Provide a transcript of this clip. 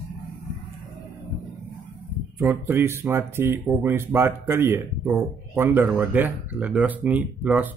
34માંથી 19 બાદ કરીએ તો 15 વધે, એટલે 10ની પ્લસ.